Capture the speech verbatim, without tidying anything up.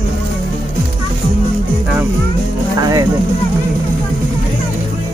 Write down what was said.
Em,